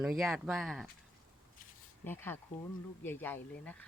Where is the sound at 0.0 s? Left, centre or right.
Centre.